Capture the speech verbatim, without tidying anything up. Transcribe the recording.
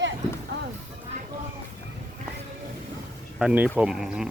อันนี้ผม